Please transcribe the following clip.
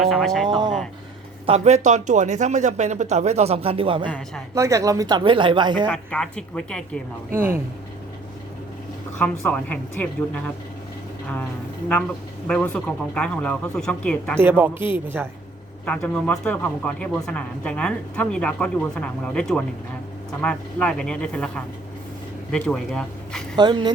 สามารถใช้ต่อได้ ตัดเวทตอนจั่วนี่ถ้าไม่จำเป็นไปตัดเวทตอนสำคัญดีกว่าไหม อ่าใช่ นอกจากเรามีตัดเวทหลายใบ ไป ฮะ ตัดการ์ดที่ไว้แก้เกมเราดีกว่า อืม คำสอนแห่งเทพยุทธนะครับนำใบบนสุดของกองการ์ดของเราเข้าสู่ช่อง gauge ตาม เตียบอกกี้ไม่ใช่ ตามจำนวน monster เผ่ามังกรเทพบนสนาม จากนั้นถ้ามีดราก้อนอยู่บนสนามของเราได้จั่วหนึ่งนะครับ สามารถไล่ไปเนี้ยได้ทีละครั้งได้จั่วอีกแล้ว เฮ้ยมันเน้น